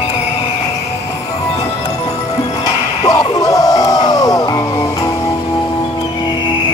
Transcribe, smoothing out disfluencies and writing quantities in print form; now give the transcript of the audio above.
Buffalo!